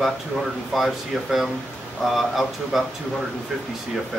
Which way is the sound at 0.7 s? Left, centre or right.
Centre.